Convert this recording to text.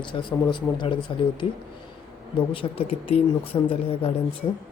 समोरासमोर धडक झाली होती. बघू शकता किती नुकसान झालं या गाड्यांचं.